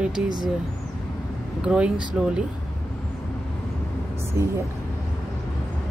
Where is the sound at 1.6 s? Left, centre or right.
Centre.